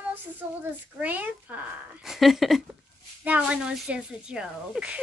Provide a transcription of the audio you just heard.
Almost as old as Grandpa. That one was just a joke.